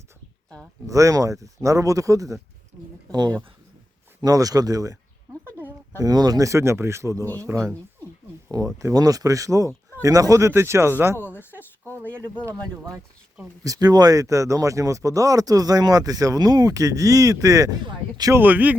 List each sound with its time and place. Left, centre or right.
0.9 s speech: right
3.1 s speech: right
4.2 s speech: right
6.0 s speech: right
8.4 s speech: right
11.2 s speech: left
13.7 s speech: right
18.3 s speech: right